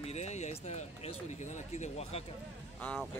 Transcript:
Miré y esta es original aquí de Oaxaca. Ah, ok.